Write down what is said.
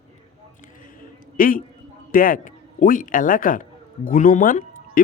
এই ট্যাগ ওই এলাকার গুণমান।